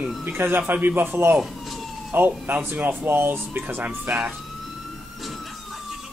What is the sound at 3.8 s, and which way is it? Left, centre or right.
Speech, right.